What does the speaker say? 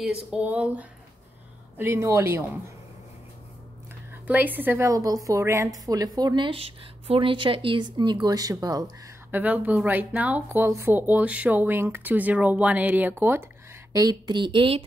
Is all linoleum. Place is available for rent, fully furnished. Furniture is negotiable. Available right now. Call for all showing 201 area code 838.